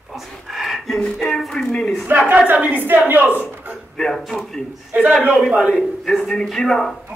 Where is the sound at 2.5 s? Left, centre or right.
Right.